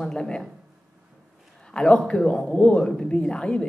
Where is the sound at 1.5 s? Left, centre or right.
Centre.